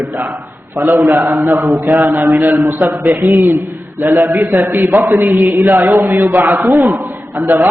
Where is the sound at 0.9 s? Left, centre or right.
Right.